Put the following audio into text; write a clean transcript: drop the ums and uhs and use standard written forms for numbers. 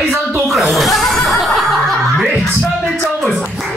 山島くらい重いです。めちゃめちゃ重いです。